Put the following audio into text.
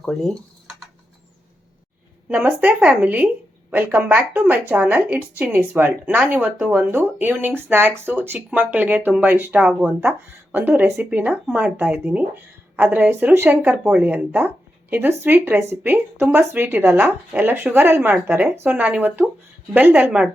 ಕೊಳ್ಳಿ. ನಮಸ್ತೆ family, welcome back to my channel, it's Chinni's World. ನಾನಿವತ್ತು ಒಂದು ಈವ್ನಿಂಗ್ ಸ್ನ್ಯಾಕ್ಸು, ಚಿಕ್ಕ ಮಕ್ಕಳಿಗೆ ತುಂಬ ಇಷ್ಟ ಆಗುವಂಥ ಒಂದು ರೆಸಿಪಿನ ಮಾಡ್ತಾ ಇದ್ದೀನಿ. ಅದರ ಹೆಸರು ಶಂಕರ್ ಪೋಳಿ ಅಂತ. ಇದು ಸ್ವೀಟ್ ರೆಸಿಪಿ, ತುಂಬ ಸ್ವೀಟ್ ಇರಲ್ಲ, ಎಲ್ಲ ಶುಗರಲ್ಲಿ ಮಾಡ್ತಾರೆ. ಸೊ ನಾನಿವತ್ತು ಬೆಲ್ಲದಲ್ಲಿ ಮಾಡ್ತಾ.